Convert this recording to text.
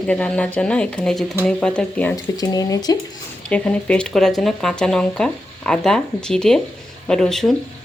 রান্নার জন্য এখানে যে ধনে পাতা, পেঁয়াজ কুচি নিয়ে নিয়েছি। এখানে পেস্ট করার জন্য কাঁচা লঙ্কা, আদা, জিরে, রসুন।